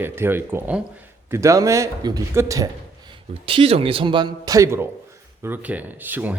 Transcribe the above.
되어 있고, 그 다음에 여기 끝에 T 정리 선반 타입으로 이렇게 시공을.